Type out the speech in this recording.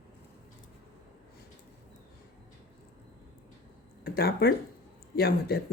आता आपण यामध्ये.